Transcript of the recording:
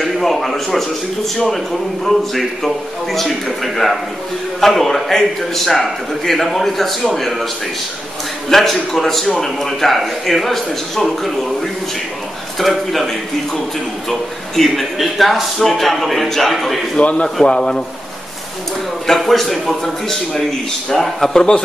Arrivò alla sua sostituzione con un bronzetto di circa 3 grammi. Allora è interessante perché la monetazione era la stessa, la circolazione monetaria era la stessa, solo che loro riducevano tranquillamente il contenuto in il tasso metallo pregiato. Lo annacquavano. Da questa importantissima rivista. A proposito